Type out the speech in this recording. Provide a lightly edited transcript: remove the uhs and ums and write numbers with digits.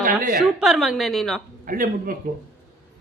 Super ಮಗ್ನೆ ನೀನು. ಅಲ್ಲೇ ಮುಟ್ಬೇಕು.